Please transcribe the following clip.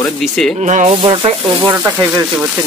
দিছে। না, ও বড়টা খাই ফেলছে, বুঝছেন?